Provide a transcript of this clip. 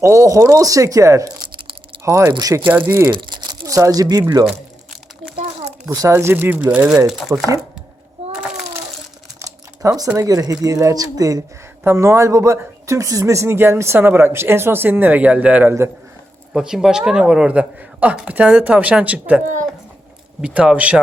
O horoz şeker. Hayır, bu şeker değil. Bu sadece biblo. Bir daha. Bu sadece biblo, evet. Bakayım. Wow. Tam sana göre hediyeler çıktı Elif. Tam Noel Baba tüm süzmesini gelmiş sana bırakmış. En son senin eve geldi herhalde. Bakayım başka ne var orada. Ah, bir tane de tavşan çıktı. Evet. Bir tavşan.